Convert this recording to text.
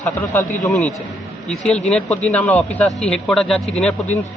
17 সাল থেকে জমি নিয়েছে। ইসিএল দিনের পর দিন আমরা অফিস আসছি, হেডকোয়ার্টার যাচ্ছি, দিনের পর দিন।